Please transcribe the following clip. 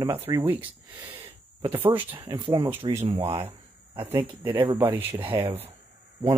In about 3 weeks. But the first and foremost reason why I think that everybody should have one